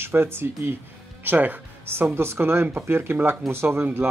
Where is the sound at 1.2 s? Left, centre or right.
Right.